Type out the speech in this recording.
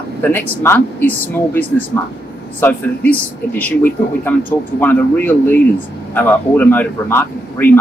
The next month is Small Business Month. So for this edition, we thought we'd come and talk to one of the real leaders of our automotive remarketing.